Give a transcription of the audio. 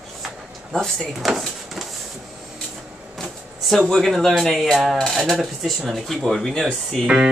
Love Staples. So we're going to learn another position on the keyboard. We know C.